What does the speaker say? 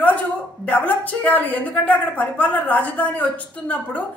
రోజు డెవలప్ చేయాలి, ఎందుకంటే అక్కడ పరిపాలన రాజధాని వస్తున్నప్పుడు.